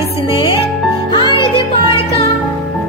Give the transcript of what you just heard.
Haydi parka.